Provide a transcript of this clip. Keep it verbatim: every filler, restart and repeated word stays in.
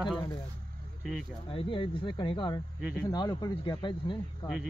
Land होया। ठीक है। है नहीं, जिसने घने घर। जी जी। इस नाल उप्पर बिच गैप है जिसने। जी जी।